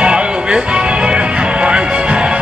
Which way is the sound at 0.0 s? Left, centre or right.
Centre.